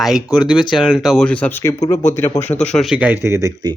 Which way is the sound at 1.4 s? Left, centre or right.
Left.